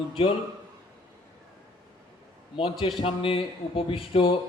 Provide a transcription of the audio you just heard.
উজ্জ্বল। মঞ্চের সামনে উপবিষ্ট।